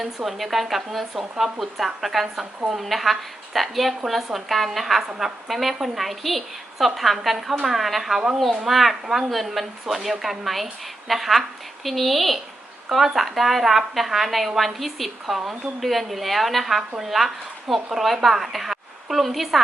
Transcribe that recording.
นส่วนเดียวกันกับเงินสงเคราะห์บุตรจากประกันสังคมนะคะ จะแยกคนละส่วนกันนะคะสำหรับแม่ๆคนไหนที่สอบถามกันเข้ามานะคะ ว่างงมากว่าเงินมันส่วนเดียวกันไหมนะคะ ทีนี้ก็จะได้รับนะคะในวันที่ 10 ของทุกเดือนอยู่แล้วนะคะ คนละ 600 บาทนะคะ กลุ่มที่